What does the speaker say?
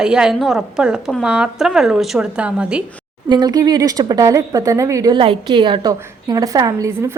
ആയെന്ന് ഉറപ്പുള്ളപ്പോൾ മാത്രം വെള്ളം ഒഴിച്ചു കൊടുത്താൽ മതി. നിങ്ങൾക്ക് ഈ വീഡിയോ ഇഷ്ടപ്പെട്ടാൽ ഇപ്പം തന്നെ വീഡിയോ ലൈക്ക് ചെയ്യുക കേട്ടോ. നിങ്ങളുടെ ഫാമിലീസിനും.